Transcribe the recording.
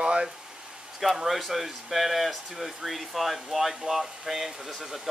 It's got Moroso's badass 20385 wide block pan because this is a